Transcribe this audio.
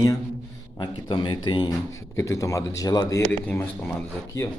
Aqui também tem, porque tem tomada de geladeira e tem mais tomadas aqui, ó.